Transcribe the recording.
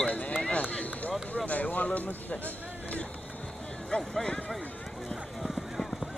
Man. Made one little mistake. Go, fade, fade.